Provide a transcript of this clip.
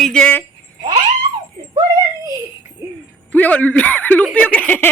এই যে তুই আবার লুপিয়ে।